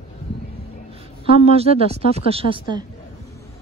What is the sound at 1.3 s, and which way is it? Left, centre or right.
Speech, centre.